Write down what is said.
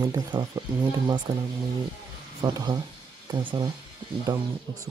Ñeenti xaraf, ñeenti maska la, muy fatxa, kasara, damm ak.